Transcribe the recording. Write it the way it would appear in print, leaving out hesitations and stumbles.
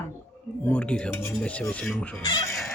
মুরগি খাবো, বেছে বেছে মাংস খাবো।